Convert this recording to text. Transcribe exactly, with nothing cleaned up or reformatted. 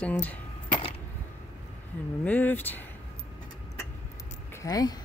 And, and removed. Okay.